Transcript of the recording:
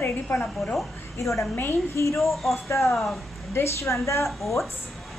Ready பண்ண போகிறோம். இதோட main hero of the dish வந்து ஓட்ஸ்.